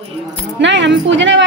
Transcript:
नहीं, हम पूजने।